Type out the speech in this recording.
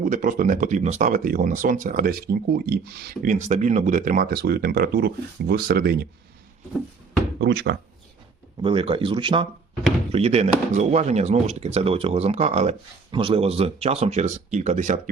Буде, просто не потрібно ставити його на сонце, а десь в тіньку, і він стабільно буде тримати свою температуру всередині. Ручка велика і зручна. Що єдине зауваження, знову ж таки, це до цього замка, але, можливо, з часом, через кілька десятків.